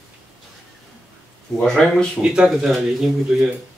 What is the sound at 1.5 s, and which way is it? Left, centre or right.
Speech, centre.